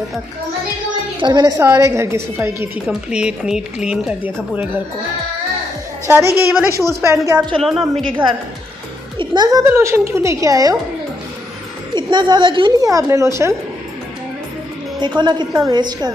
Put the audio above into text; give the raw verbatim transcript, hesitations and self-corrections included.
तक। कल मैंने सारे घर की सफाई की थी, complete NEET clean कर दिया था पूरे घर को। शादी के ये वाले शूज़ पहन के आप चलो ना अम्मी के घर। इतना ज़्यादा लोशन क्यों लेके आए हो? इतना ज़्यादा क्यों लिया आपने लोशन? देखो ना कितना वेस्ट कर।